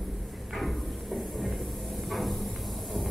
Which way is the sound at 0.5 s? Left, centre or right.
Centre.